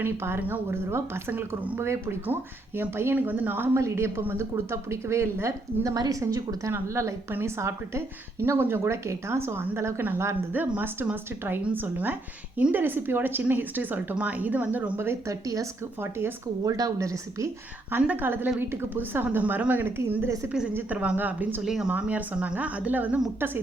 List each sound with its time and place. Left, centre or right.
0.0 s speech: right
1.3 s a woman's voice: right
1.8 s a woman's voice: right
3.8 s a woman's voice: right
6.7 s a woman's voice: right
15.3 s speech: right
16.0 s speech: right
16.6 s a woman's voice: right
18.0 s a woman's voice: right
21.6 s speech: centre
21.8 s a woman's voice: centre